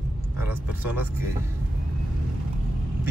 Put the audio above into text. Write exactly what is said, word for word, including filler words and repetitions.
A las personas que